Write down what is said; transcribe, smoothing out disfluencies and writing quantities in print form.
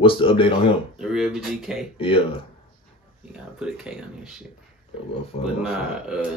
What's the update on him? The real BGK? Yeah. You gotta put a K on that shit. But nah,